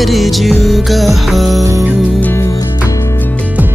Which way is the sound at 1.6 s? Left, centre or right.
Right.